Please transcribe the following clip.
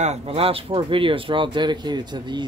My last four videos are all dedicated to these.